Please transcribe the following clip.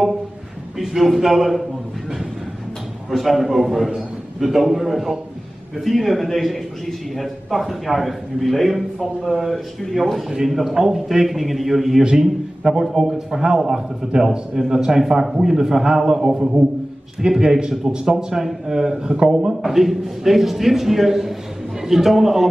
Iets wil vertellen, waarschijnlijk over de donorkant. We vieren met deze expositie het 80-jarig jubileum van de studio's. Erin dat al die tekeningen die jullie hier zien, daar wordt ook het verhaal achter verteld. En dat zijn vaak boeiende verhalen over hoe stripreeksen tot stand zijn gekomen. Deze strips hier, die tonen allemaal.